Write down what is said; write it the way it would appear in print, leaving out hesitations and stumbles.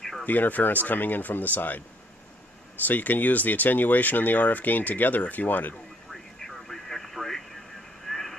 the interference coming in from the side. So you can use the attenuation and the RF gain together if you wanted.